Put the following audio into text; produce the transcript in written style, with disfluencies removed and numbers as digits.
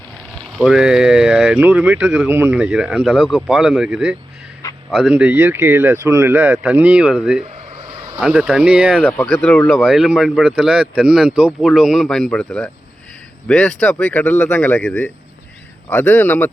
ஒரு 100 மீட்டருக்கு இருக்கும்னு நினைக்கிறேன். அந்த அளவுக்கு பாலம் இருக்குது. அதனுடைய இயற்கையில் சூழ்நிலை தண்ணியும் வருது. அந்த தண்ணியை அந்த பக்கத்தில் உள்ள வயலும் பயன்படுத்தலை, தென்னந்தோப்பு உள்ளவங்களும் பயன்படுத்தலை. வேஸ்ட்டாக போய் கடலில் தான் கலக்குது. அது நம்ம.